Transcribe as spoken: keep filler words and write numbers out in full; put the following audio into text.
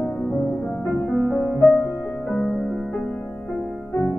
(no speech)